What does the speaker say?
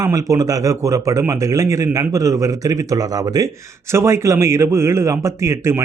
காணாமல் போனதாக கூறப்படும் அந்த இளைஞரின் நண்பர் ஒருவர் தெரிவித்துள்ளதாவது, செவ்வாய்க்கிழமை இரவு 7:58.